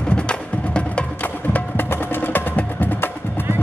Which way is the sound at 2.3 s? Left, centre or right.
Left.